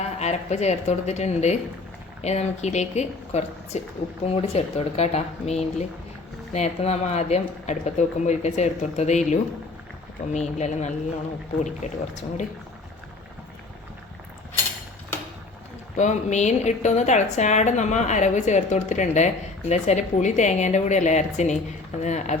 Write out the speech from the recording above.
അരപ്പ് ചേർത്ത് കൊടുത്തിട്ടുണ്ട്. ഇനി നമുക്കിതിലേക്ക് കുറച്ച് ഉപ്പും കൂടി ചേർത്ത് കൊടുക്കാം കേട്ടോ. മീനിൽ നേരത്തെ നമ്മൾ ആദ്യം അടുപ്പത്ത് വെക്കുമ്പോൾ ഒരിക്കൽ ചേർത്ത് കൊടുത്തതേ ഇല്ലൂ. അപ്പോൾ മീനിലെല്ലാം നല്ലോണം ഉപ്പ് പിടിക്കട്ടെ കുറച്ചും കൂടി. ഇപ്പോൾ മീൻ ഇട്ടൊന്ന് തിളച്ചാടെ നമ്മൾ അരവ് ചേർത്ത് കൊടുത്തിട്ടുണ്ട്. എന്താ വെച്ചാൽ പുളി തേങ്ങേന്റെ കൂടെയല്ലേ അരച്ചിനി, അത്.